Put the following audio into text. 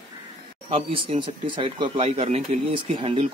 अब इस इंसेक्टिसाइड को अप्लाई करने के लिए इसकी हैंडल।